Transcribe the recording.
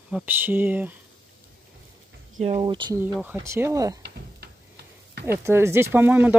Вообще, я очень ее хотела. Это здесь, по-моему,